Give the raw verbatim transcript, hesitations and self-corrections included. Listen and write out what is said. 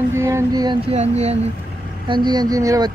हाँ जी हाँ जी हाँ जी हाँ जी हाँ जी हाँ जी हाँ जी मेरा बच्चा।